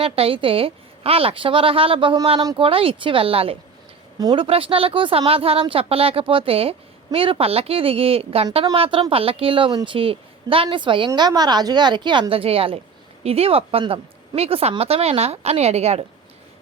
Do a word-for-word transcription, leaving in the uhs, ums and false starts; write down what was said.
అయితే ఆ లక్ష వరహాల బహుమానం కూడా ఇచ్చి వెళ్ళాలి. మూడు ప్రశ్నలకు సమాధానం చెప్పలేకపోతే మీరు పల్లకీ దిగి గంటను మాత్రం పల్లకీలో ఉంచి దాన్ని స్వయంగా మా రాజుగారికి అందజేయాలి. ఇది ఒప్పందం. మీకు సమ్మతమేనా అని అడిగాడు.